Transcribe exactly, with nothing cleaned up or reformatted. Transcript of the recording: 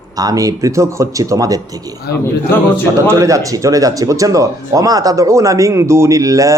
আমি পৃথক হচ্ছি তোমাদের থেকে, আমি পৃথক হচ্ছি অর্থাৎ চলে যাচ্ছি, চলে যাচ্ছি, বুঝছেন তো? ওমা তাদউনা মিন দুনিল্লাহ।